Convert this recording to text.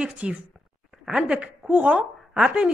Adjectif. عندك courant، اعطيني.